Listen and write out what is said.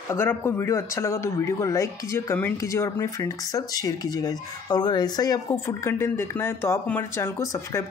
अगर आपको वीडियो अच्छा लगा तो वीडियो को लाइक कीजिए, कमेंट कीजिए और अपने फ्रेंड्स के साथ शेयर कीजिए गाइस। और अगर ऐसा ही आपको फूड कंटेंट देखना है तो आप हमारे चैनल को सब्सक्राइब।